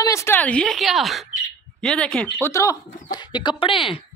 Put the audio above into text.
Mister, ये क्या, ये देखें, उतरो, ये कपड़े हैं।